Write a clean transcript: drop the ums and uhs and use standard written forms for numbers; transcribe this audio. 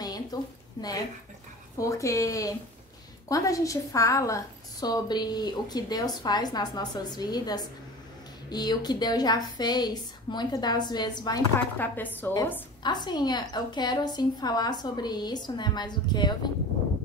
Né? Porque quando a gente fala sobre o que Deus faz nas nossas vidas e o que Deus já fez, muitas das vezes vai impactar pessoas. Assim, eu quero assim falar sobre isso, né? Mas o Kelvin.